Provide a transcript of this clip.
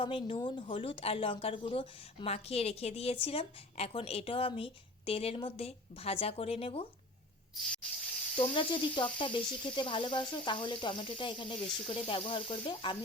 আমি নুন, হলুদ আর লঙ্কার গুঁড়ো মাখিয়ে রেখে দিয়েছিলাম। এখন এটাও আমি তেলের মধ্যে ভাজা করে নেব। তোমরা যদি টকটা বেশি খেতে ভালোবাসো তাহলে টমেটোটা এখানে বেশি করে ব্যবহার করবে। আমি